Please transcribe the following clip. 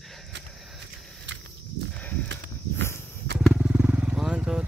1, 2,